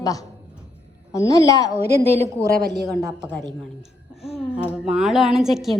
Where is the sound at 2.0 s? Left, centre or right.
Right.